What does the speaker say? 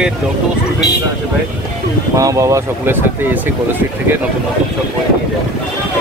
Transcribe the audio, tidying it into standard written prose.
যত স্টুডেন্টরা আছে ভাই, মা বাবা সকলের সাথে এসে কলেজ স্ট্রিট থেকে নতুন নতুন সব বই নিয়ে যায়।